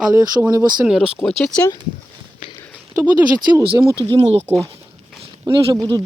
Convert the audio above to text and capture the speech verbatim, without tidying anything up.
Але якщо вони восени розкотяться, то буде вже цілу зиму тоді молоко. Вони вже будуть.